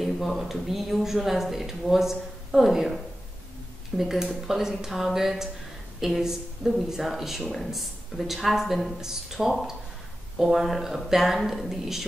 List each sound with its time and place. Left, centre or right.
0.0 s speech: centre
4.0 s speech: centre